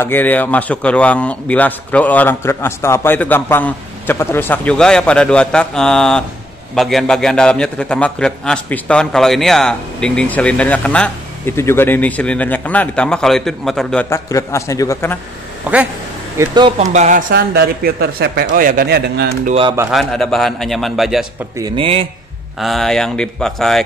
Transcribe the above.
Dia masuk ke ruang bilas, ke orang kruk as atau apa, itu gampang cepat rusak juga ya pada dua tak, bagian-bagian dalamnya, terutama kruk as, piston. Kalau ini ya dinding silindernya kena, itu juga dinding silindernya kena, ditambah kalau itu motor dua tak kruk asnya juga kena. Oke, itu pembahasan dari filter CPO ya kan ya, dengan dua bahan, ada bahan anyaman baja seperti ini yang dipakai.